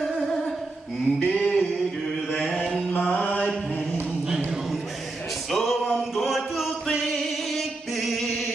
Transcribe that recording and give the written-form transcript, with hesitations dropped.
Bigger than my pain. So I'm going to think big.